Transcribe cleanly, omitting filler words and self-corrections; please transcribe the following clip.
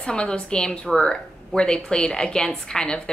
Some of those games were where they played against kind of